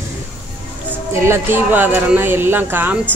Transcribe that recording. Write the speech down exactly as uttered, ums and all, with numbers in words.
எல்லாம் தீபாராதனை எல்லாம் காமிச்சு.